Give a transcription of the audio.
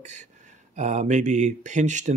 maybe pinched in